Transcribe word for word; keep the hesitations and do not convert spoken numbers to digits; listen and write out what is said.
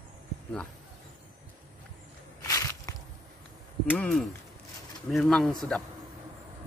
Nah. Hmm, memang sedap.